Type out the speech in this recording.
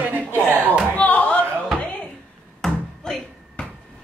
Yeah. Lovely.